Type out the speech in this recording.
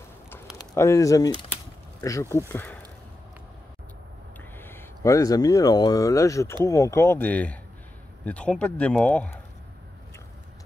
Allez les amis, je coupe. Voilà les amis, alors là je trouve encore des trompettes des morts.